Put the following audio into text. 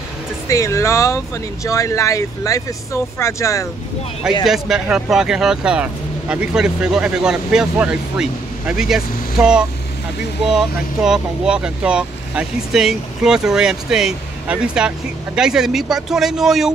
To stay in love and enjoy life. Life is so fragile. I just met her parking her car, and we try to figure out if we're going to pay for it or free. And we just talk, and we walk and talk and walk and talk. And she's staying close to where I'm staying. And we start, a guy said to me, but Tony, I know you.